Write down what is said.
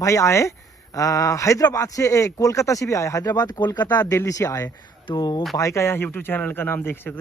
भाई आए हैदराबाद से, कोलकाता से भी आए, हैदराबाद, कोलकाता, दिल्ली से आए। तो भाई का यहाँ यूट्यूब चैनल का नाम देख सकते।